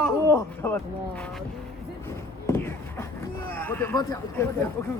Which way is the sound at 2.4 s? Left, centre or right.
Centre.